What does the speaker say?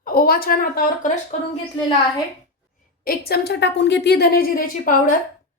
ओवा छान हातावर क्रश करून घेतलेला आहे. 1 चमचा टाकून घेते धने जिऱ्याची पावडर.